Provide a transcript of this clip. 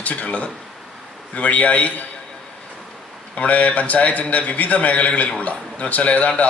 വെച്ചിട്ടുള്ളത്. ഇതുവഴിയായി നമ്മുടെ പഞ്ചായത്തിന്റെ വിവിധ മേഖലകളിലുള്ള, എന്ന് വെച്ചാൽ ഏതാണ്ട്